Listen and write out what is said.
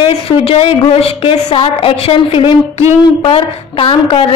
सुजय घोष के साथ action film king पर काम कर।